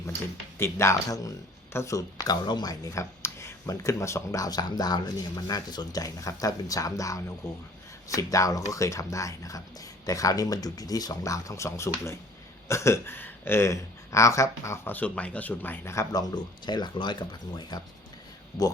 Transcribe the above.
มันจะติดดาวทั้งสูตรเก่าแล้วใหม่นี่ครับ มันขึ้นมา 2 ดาว 3 ดาวแล้วเนี่ยมันน่าจะสนใจนะครับ ถ้าเป็น 3 ดาวเนี่ยโอ้โห10 ดาวเราก็เคยทำได้นะครับ แต่คราวนี้มันหยุดอยู่ที่ 2 ดาวทั้ง 2 สูตรเลย เออเอาครับเอาสูตรใหม่ก็สูตรใหม่นะครับ ลองดูใช้หลักร้อยกับหลักหน่วยครับ บวก